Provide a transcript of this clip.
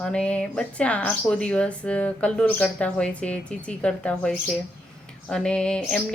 અને બચ્ચા આખો દિવસ કલ્લોલ કરતા હોય છે, ચીચી કરતા હોય છે અને એમની.